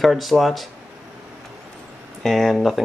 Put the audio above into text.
Card slot, and nothing.